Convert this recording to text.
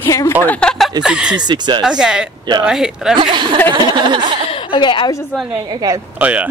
Camera. Oh, it's a T6S. Okay. Yeah. Oh, I hate that I'm Okay, I was just wondering. Okay. Oh yeah.